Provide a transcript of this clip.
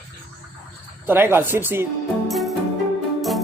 ตัวไหนก่อน14